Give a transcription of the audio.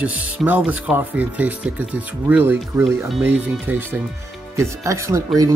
Just smell this coffee and taste it because it's really, really amazing tasting. Gets excellent ratings.